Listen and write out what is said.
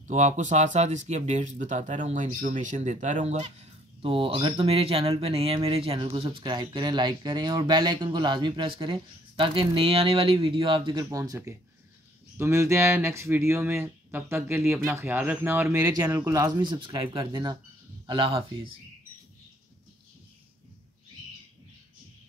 तो आपको साथ साथ इसकी अपडेट्स बताता रहूँगा, इन्फॉर्मेशन देता रहूँगा। तो अगर तो मेरे चैनल पे नहीं है, मेरे चैनल को सब्सक्राइब करें, लाइक करें और बेल आइकन को लाजमी प्रेस करें ताकि नई आने वाली वीडियो आप तक पहुँच सके। तो मिलते हैं नेक्स्ट वीडियो में, तब तक के लिए अपना ख्याल रखना और मेरे चैनल को लाजमी सब्सक्राइब कर देना। अल्लाह हाफिज़।